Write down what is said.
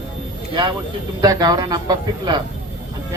यावर्षी तुमचा गावरान आंबा पिकला आणि त्या.